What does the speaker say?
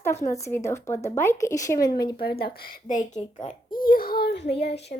Став на це відео вподобайки, і ще він мені передав декілька ігор, але я ще